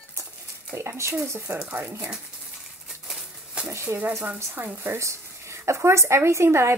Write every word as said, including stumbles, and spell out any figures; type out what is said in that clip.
Wait, I'm sure there's a photo card in here. I'm gonna show you guys what I'm selling first. Of course, everything that I